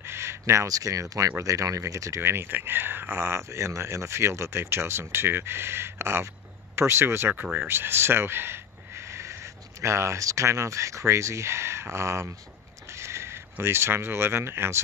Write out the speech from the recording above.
Now it's getting to the point where they don't even get to do anything in the field that they've chosen to pursue as their careers. So it's kind of crazy these times we live in, and so.